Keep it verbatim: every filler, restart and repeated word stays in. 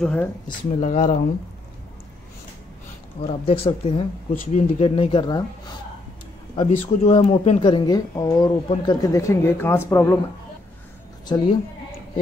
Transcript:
जो है इसमें लगा रहा हूँ और आप देख सकते हैं कुछ भी इंडिकेट नहीं कर रहा है। अब इसको जो है हम ओपन करेंगे और ओपन करके देखेंगे कहाँ से प्रॉब्लम है। तो चलिए।